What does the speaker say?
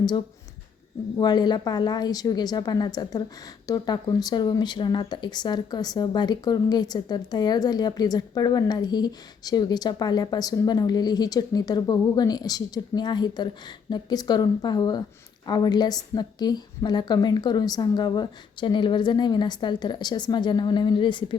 जो वाळलेला पाला आहे शेवग्याच्या पानाचा, तर तो टाकून सर्व मिश्रण आता एकसारखं असं बारीक करून घ्यायचं. तर तयार झाली आपली झटपट बनणारी ही शेवग्याच्या पाल्यापासून बनवलेली ही चटणी. तर बहुगणी अशी चटणी आहे, तर नक्कीच करून पाहावं. आवडल्यास नक्की मला कमेंट करून सांगावं. चॅनेलवर जर नवीन असाल तर अशाच माझ्या नवनवीन रेसिपी.